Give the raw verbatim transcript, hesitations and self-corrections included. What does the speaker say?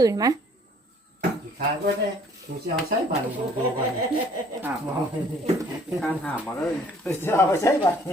นี่มา ขายเบิดเลยกูจะเอาใช้บัตรกูกูก่อน ห้ามเอา การห้ามมาเลย กูจะเอาไปใช้บัตร.